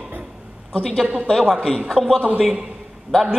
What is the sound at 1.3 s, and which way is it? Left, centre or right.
Speech, centre.